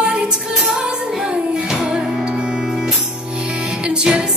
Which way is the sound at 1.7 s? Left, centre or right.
Centre.